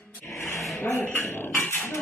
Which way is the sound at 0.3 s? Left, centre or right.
Left.